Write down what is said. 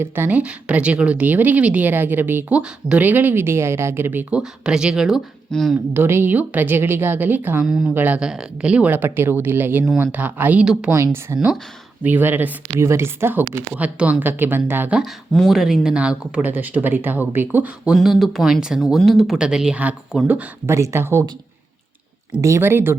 ಇರ್ತಾನೆ. ಪ್ರಜೆಗಳು ದೇವರಿಗೆ ವಿಧೇಯರಾಗಿರಬೇಕು, ದೊರೆಗಳಿಗೆ ವಿಧೇಯರಾಗಿರಬೇಕು. ದೊರೆಯು ಪ್ರಜೆಗಳಿಗಾಗಲಿ ಕಾನೂನುಗಳಾಗಲಿ ಒಳಪಟ್ಟಿರುವುದಿಲ್ಲ ಎನ್ನುವಂತಹ 5 ಪಾಯಿಂಟ್ಸನ್ನು ವಿವರಿಸ್ತಾ ಹೋಗಬೇಕು. 10 ಅಂಕಕ್ಕೆ ಬಂದಾಗ 3ರಿಂದ 4 ಪುಟದಷ್ಟು ಬರಿತಾ ಹೋಗಬೇಕು. ಒಂದೊಂದು ಪಾಯಿಂಟ್ಸನ್ನು ಒಂದೊಂದು ಪುಟದಲ್ಲಿ ಹಾಕಿಕೊಂಡು ಬರಿತಾ ಹೋಗಿ. ದೇವರೇ ದೊಡ್ಡ.